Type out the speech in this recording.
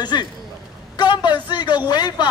序，根本是一个违法。